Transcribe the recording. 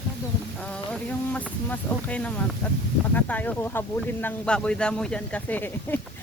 Oo, yung mas okay naman. At baka tayo habulin ng baboy damo yan kasi.